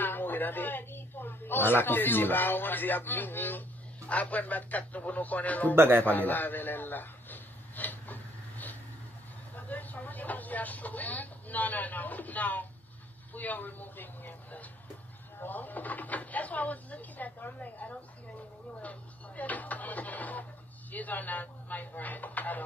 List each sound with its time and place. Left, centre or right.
0.0 s a woman's voice: left
4.1 s speech: left
5.8 s speech: right
6.0 s a sound: left
9.6 s speech: left
18.8 s a sound: left
20.9 s speech: left